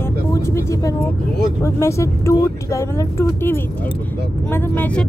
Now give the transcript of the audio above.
पूंछ भी थी पर वो उसमें से टूट गई, मतलब टूटी हुई थी, मतलब मेरे से।